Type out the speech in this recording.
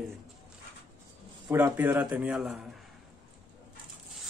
Pura piedra tenía la.